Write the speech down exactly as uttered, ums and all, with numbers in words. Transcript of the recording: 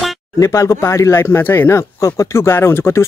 नेपालको पहाडी लाइफमा चाहिँ होइन कतिको गाह्रो हुन्छ, कतिको।